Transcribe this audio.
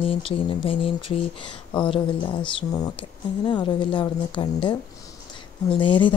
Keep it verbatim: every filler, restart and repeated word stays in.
ട്രീന് ബനിയൻ tree, Auroville ആശ്രമമൊക്കെ. അങ്ങനെ ഓറോവില്ല അവിടെ നിന്ന് കണ്ട് നമ്മൾ നേരെ.